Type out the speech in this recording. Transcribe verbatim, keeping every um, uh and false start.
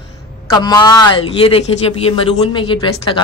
कमाल। ये देखिए जी, अब ये मरून में ये ड्रेस लगा।